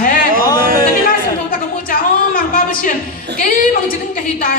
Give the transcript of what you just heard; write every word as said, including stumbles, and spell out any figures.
He. Tapi lai sang ta ka mu cha o mang pa ba sian ke bang jing ka hi ta.